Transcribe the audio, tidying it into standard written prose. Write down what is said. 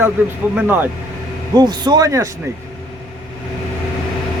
Зараз будемо вспоминати. Був соняшник.